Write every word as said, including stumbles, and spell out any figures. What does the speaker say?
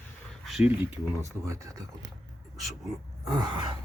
Шильдики у нас, давайте так от, щоб воно. Ага.